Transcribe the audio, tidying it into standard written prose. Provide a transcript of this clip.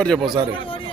చెప్పు ఒకసారి.